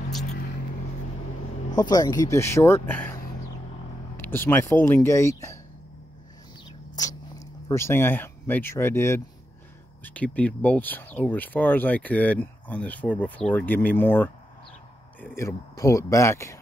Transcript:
Hopefully I can keep this short. This is my folding gate. First thing I made sure I did was keep these bolts over as far as I could on this 4x4. Give me more, it'll pull it back.